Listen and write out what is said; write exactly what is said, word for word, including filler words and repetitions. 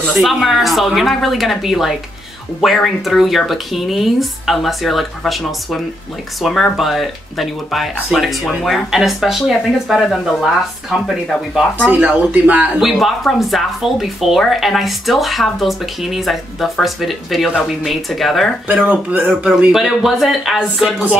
In the Sí, summer, so you're not really gonna be like wearing through your bikinis unless you're like a professional swim like swimmer, but then you would buy athletic Sí, swimwear. And especially, I think it's better than the last company that we bought from. Sí, la última. We bought from Zaful before, and I still have those bikinis. I, the first vid video that we made together. Pero, pero, pero mi, But it wasn't as good.